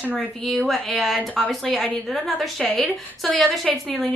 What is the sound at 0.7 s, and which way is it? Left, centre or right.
A woman's voice, centre.